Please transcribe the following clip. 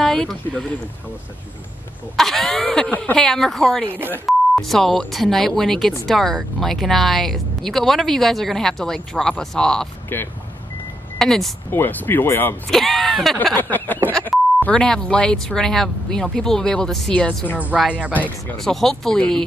Night. She doesn't even tell us that she's gonna. Hey, I'm recording. So tonight when it gets dark, Mike and I, one of you guys are gonna have to like drop us off. Okay. And then, oh yeah, speed away, obviously. We're gonna have lights, we're gonna have, you know, people will be able to see us when we're riding our bikes. So hopefully